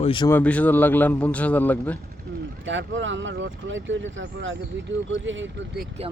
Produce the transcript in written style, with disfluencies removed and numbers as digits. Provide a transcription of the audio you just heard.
ওই সময় 20,000 লাগলে এখন 50,000 লাগবে। তারপর আমার রড খোলাইতে হইলে তারপর আগে ভিডিও করি, এরপর দেখি।